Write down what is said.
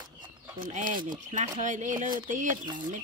ខ្លួនឯងនេះឆ្នះហើយលេលើទៀតមាន។